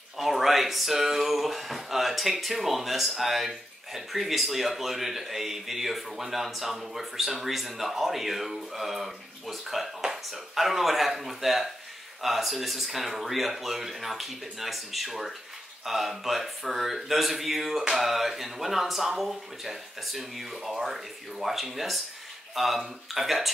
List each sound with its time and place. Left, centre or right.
0.2 s speech: centre